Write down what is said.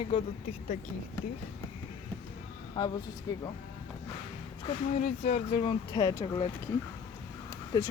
Do tych takich, tych. Albo coś takiego. Na przykład moi rodzice bardzo lubią te czekoladki. Te.